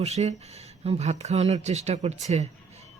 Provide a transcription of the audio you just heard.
বসে ভাত খাওয়ানোর চেষ্টা করছে।